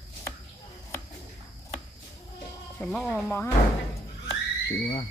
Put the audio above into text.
Rồi mò mò ha. Chịu.